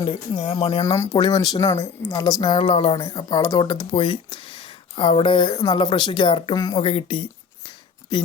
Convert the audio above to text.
മണിയണ്ണൻ പൊളി മനുഷ്യനാണ്, നല്ല സ്നേഹമുള്ള ആളാണ്. അപ്പോൾ ആളെ തോട്ടത്തിൽ പോയി അവിടെ നല്ല ഫ്രഷ് ക്യാരറ്റും ഒക്കെ കിട്ടി.